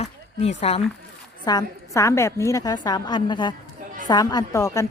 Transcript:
นี่สามแบบนี้นะคะสามอันนะคะ สามอันต่อกัน